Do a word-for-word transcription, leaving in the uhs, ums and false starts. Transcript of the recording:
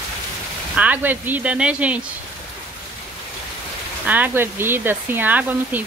A água é vida, né, gente? A água é vida, assim, a água não tem